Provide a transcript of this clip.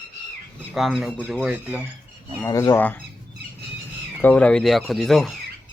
કામ ને એવું બધું હોય એટલે અમારે જો આ કવરાવી દે આખો દીધો.